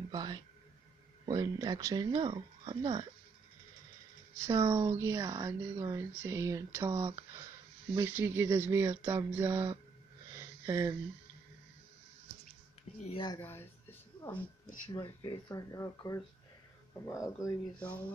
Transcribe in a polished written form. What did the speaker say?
Bye. When actually, no, I'm not. So yeah, I'm just going to sit here and talk. Make sure you give this video a thumbs up. And yeah, guys, this is my face right now. Of course, I'm ugly as all.